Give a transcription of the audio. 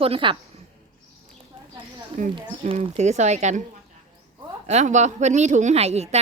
คนขับ ถือซอยกัน เออบ่เพิ่นมีถุงให้อีก